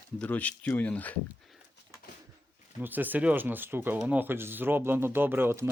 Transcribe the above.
Дроч тюнінг. Ну, це серйозна штука, воно хоч зроблено добре, от.